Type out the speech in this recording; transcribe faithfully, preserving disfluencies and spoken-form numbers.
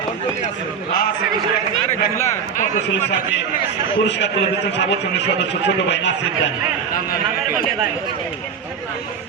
পুরস্কার তুলে দিচ্ছেন সাবল সংঘের সদস্য ছোট ভাই নাসির দানি।